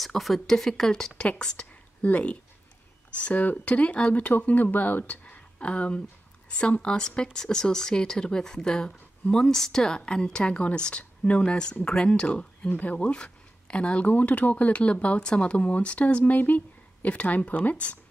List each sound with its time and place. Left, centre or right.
0.0 s speech: centre
2.0 s speech: left
12.6 s speech: left